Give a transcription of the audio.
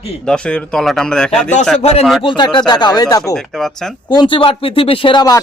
দর্শকের তলাটা আমরা দেখাই দিই। দর্শক ভাইয়ের নিপুল চারটা দেখাও, এই দেখো। দেখতে পাচ্ছেন। কোনচি বাট পৃথিবীর সেরা বাট।